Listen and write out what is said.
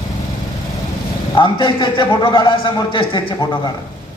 आमच्या स्टेजचे फोटो काढा, समोरच्या स्टेजचे फोटो काढा.